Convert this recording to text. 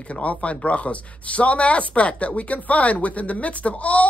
We can all find brachos, some aspect that we can find within the midst of all